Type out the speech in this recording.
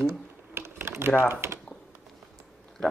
Gráfico.